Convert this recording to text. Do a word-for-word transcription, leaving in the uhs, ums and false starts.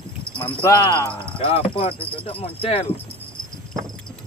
Mantap. Dapat itu udah moncel.